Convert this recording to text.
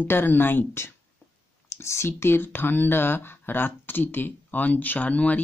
Night, শীতের ঠান্ডা রাত্রিতে, অন জানুয়ারি।